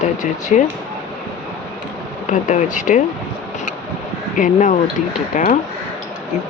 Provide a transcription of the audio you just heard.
வச்சாச்சு. பற்ற வச்சுட்டு எண்ணெய் ஊற்றிக்கிட்டு இருக்கேன்.